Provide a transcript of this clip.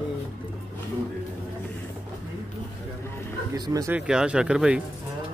इसमें से क्या शाकिर भाई?